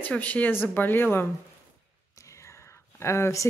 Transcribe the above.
Вообще я заболела.